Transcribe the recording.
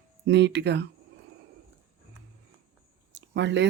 నీట్గా. వాళ్ళు.